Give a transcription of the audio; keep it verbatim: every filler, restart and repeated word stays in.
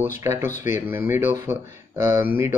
Stratosphere में, mid of mid.